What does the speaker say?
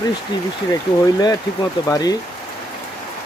বৃষ্টিটা একটু হইলে ঠিক মতো বাড়ি।